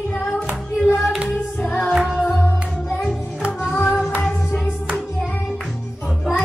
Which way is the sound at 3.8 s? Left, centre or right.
Centre.